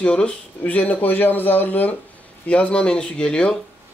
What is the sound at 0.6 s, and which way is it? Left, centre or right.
Speech, left.